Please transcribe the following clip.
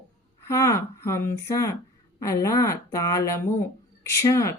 హ హంస, అల తాళము, క్ష.